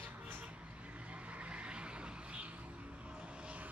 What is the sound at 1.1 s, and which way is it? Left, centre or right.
Vehicle, right.